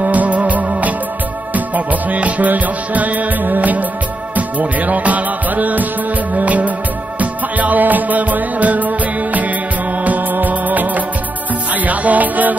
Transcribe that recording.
Todos mis sueños de ayer murieron al atardecer, allá donde muere el río, allá donde.